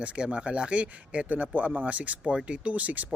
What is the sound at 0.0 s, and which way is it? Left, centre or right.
A man's voice, right.